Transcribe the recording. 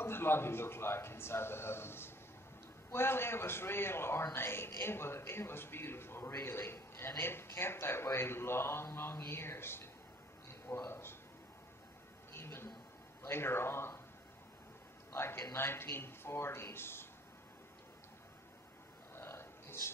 What did the lobby look like inside the Hubbins? Well, it was real ornate. It was beautiful, really, and it kept that way long, long years. It was. Even later on, like in 1940s, it